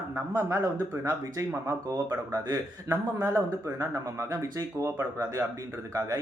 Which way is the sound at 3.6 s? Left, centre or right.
Right.